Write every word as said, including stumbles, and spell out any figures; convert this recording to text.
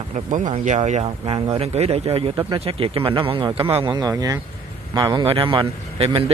Được bốn ngàn giờ và một ngàn người đăng ký để cho YouTube nó xét duyệt cho mình đó mọi người. Cảm ơn mọi người nha. Mời mọi người theo mình thì mình đi.